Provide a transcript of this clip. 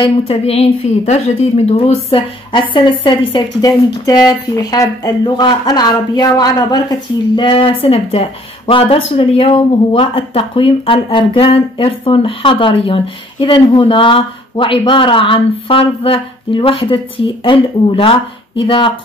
المتابعين في درس جديد من دروس السنة السادسة ابتدائي من كتاب في رحاب اللغة العربية، وعلى بركة الله سنبدأ. ودرسنا اليوم هو التقويم الأركان إرث حضاري. إذا هنا وعبارة عن فرض للوحدة الأولى. إذا.